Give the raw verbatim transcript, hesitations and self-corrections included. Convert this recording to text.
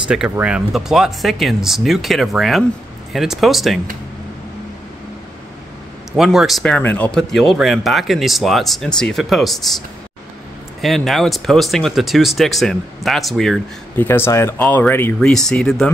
Stick of RAM. The plot thickens, new kit of RAM, and it's posting. One more experiment. I'll put the old RAM back in these slots and see if it posts. And now it's posting with the two sticks in. That's weird, because I had already reseated them.